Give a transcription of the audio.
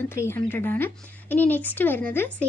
300 ആണ്. ഇനി നെക്സ്റ്റ് വരുന്നത്.